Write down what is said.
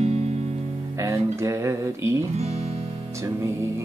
And dead E to me.